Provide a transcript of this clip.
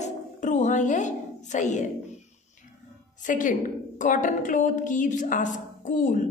True, हाँ ये सही है। Second, cotton cloth keeps us cool.